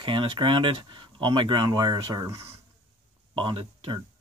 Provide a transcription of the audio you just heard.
Can is grounded. All my ground wires are bonded or